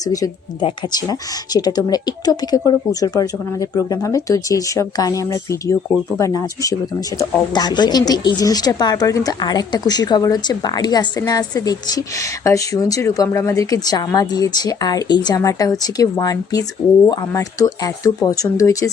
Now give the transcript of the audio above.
কিছু দেখাচ্ছি না, সেটা তোমরা একটু অপেক্ষা করো, পুজোর পর যখন আমাদের প্রোগ্রাম হবে তো যেসব গানে আমরা ভিডিও করবো বা নাচবো সেগুলো তোমার সাথে অবশ্যই। তারপর কিন্তু এই জিনিসটা পাওয়ার পর কিন্তু আর একটা খুশির খবর হচ্ছে, বাড়ি আসতে না আসতে দেখছি শুনছি রূপমরা আমাদেরকে জামা দিয়েছে। আর এই জামাটা হচ্ছে কি ওয়ান পিস। ও আমার তো এত পছন্দ হয়েছে।